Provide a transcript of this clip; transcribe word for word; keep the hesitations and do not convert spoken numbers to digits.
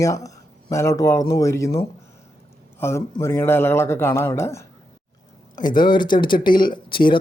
മേലോട്ട് വളർന്നു പോയിരിക്കുന്നു. അത് മുരിങ്ങയുടെ ഇലകളൊക്കെ കാണാം ഇവിടെ. ഇത് ഒരു ചെടിച്ചട്ടിയിൽ ചീര.